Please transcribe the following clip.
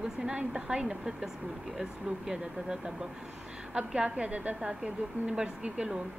से ना इंतहाई नफ़रत का सलूक किया जाता था तब। अब क्या किया जाता था कि जो अपने बरसगीर के लोग थे।